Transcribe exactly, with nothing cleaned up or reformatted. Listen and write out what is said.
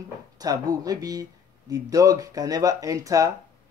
taboo. Maybe the dog can never enter.